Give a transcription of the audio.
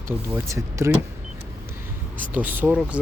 123, 140.